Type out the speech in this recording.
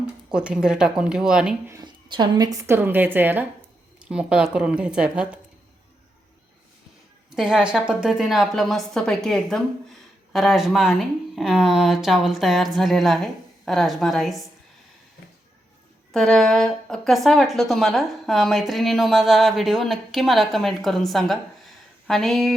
कोथिंबीर टाकून घेऊ आणि छान मिक्स करून घ्यायचं, याला मोकळा करून घ्यायचा आहे भात. ते ह्या अशा पद्धतीनं आपलं मस्तपैकी एकदम राजमा आणि चावल तयार झालेला आहे, राजमा राईस. तर कसा वाटलं तुम्हाला मैत्रिणीनो माझा हा व्हिडिओ, नक्की मला कमेंट करून सांगा आणि.